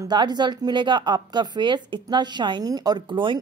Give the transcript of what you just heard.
शानदार रिजल्ट मिलेगा। आपका फेस इतना शाइनिंग और ग्लोइंग।